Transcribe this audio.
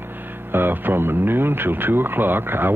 From noon till 2 o'clock. I